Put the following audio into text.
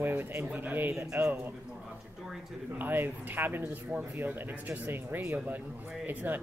Away with NVDA that, oh, I've tabbed into this form field and it's just saying radio button. It's not